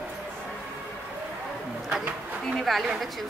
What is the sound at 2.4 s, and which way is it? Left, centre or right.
Speech, centre.